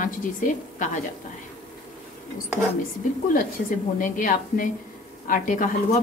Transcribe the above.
आंच जिसे कहा जाता है, उसको हम इसे बिल्कुल अच्छे से भूनेंगे। आपने आटे का हलवा।